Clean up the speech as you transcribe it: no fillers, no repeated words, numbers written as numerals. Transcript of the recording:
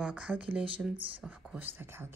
Our calculations, of course, the calculations.